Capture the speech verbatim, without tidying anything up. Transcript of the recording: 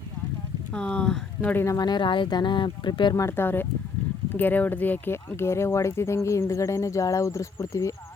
ನೋಡಿ, ನಮ್ಮ ಮನೆಯವ್ರು ಆಲೆ ದನ ಪ್ರಿಪೇರ್ ಮಾಡ್ತಾವ್ರೆ ಗೆರೆ ಹೊಡೆದಿಯೋಕ್ಕೆ. ಗೆರೆ ಹೊಡಿತಿದ್ದಂಗೆ ಹಿಂದ್ಗಡೆನೇ ಜೋಳ ಉದುರಿಸ್ಬಿಡ್ತೀವಿ.